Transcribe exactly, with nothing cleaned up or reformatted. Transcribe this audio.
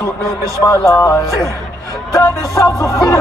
Tut mir nicht mal leid, denn ich hab so viel.